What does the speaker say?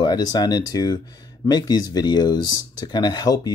I decided to make these videos to kind of help you.